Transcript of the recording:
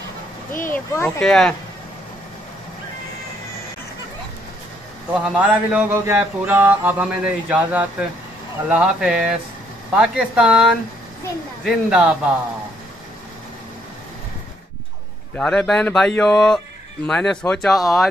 जी, बहुत ओके है। तो हमारा भी व्लॉग हो गया है पूरा, अब हमें दे इजाज़त, अल्लाह हाफिज़। पाकिस्तान जिंदाबाद। प्यारे बहन भाइयों, मैंने सोचा आज।